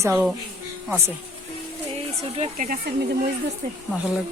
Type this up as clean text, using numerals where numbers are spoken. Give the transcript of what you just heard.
আরো আছে। এই ছোট একটা গাছের মধ্যে মরিচ ধরছে। মাশাআল্লাহ।